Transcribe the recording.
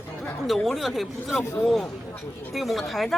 근데 오리가 되게 부드럽고 되게 뭔가 달달.